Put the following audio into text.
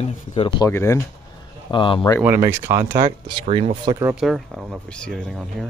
If we go to plug it in, right when it makes contact, the screen will flicker up there. I don't know if we see anything on here.